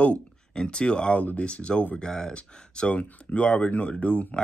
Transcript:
Until all of this is over, guys. So you already know what to do.